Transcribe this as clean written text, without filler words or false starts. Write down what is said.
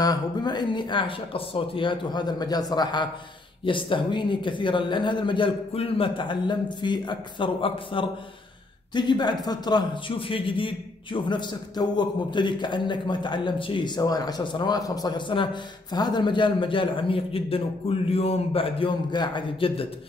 وبما أني أعشق الصوتيات وهذا المجال صراحة يستهويني كثيرا، لأن هذا المجال كل ما تعلمت فيه أكثر وأكثر تجي بعد فترة تشوف شيء جديد، تشوف نفسك توك مبتدئ كأنك ما تعلمت شيء، سواء 10 سنوات 15 سنة. فهذا المجال مجال عميق جدا، وكل يوم بعد يوم قاعد يتجدد.